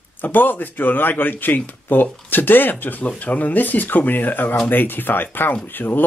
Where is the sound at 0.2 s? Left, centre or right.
Left.